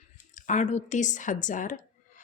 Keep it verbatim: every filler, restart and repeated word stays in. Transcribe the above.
अडोतीस हजार.